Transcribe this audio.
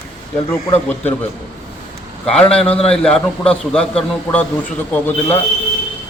ಎಲ್ಲರೂ ಕೂಡ ಗೊತ್ತಿರಬೇಕು. ಕಾರಣ ಏನಂದ್ರೆ, ಇಲ್ಲಿ ಯಾರನ್ನೂ ಕೂಡ ಸುಧಾಕರ್ನೂ ಕೂಡ ದೂಷಿಸೋಕೆ ಹೋಗೋದಿಲ್ಲ.